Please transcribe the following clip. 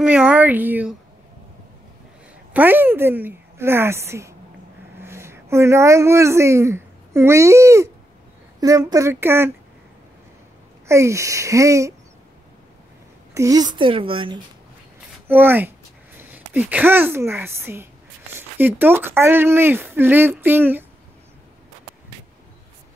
Me argue. Finally, Lassie, when I was a wee leprechaun, I hate the Easter Bunny. Why? Because, Lassie, he took all my flipping.